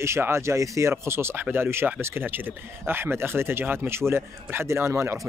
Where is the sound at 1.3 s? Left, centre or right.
Right.